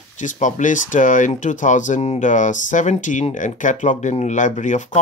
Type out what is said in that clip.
Which is published in 2017 and catalogued in Library of